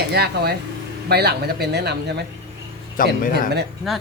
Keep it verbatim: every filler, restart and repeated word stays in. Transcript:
ยากเขาไว้ ใบหลังมันจะเป็นแนะนำใช่ไหม จำไม่ได้ เห็นไหมเนี่ย น่า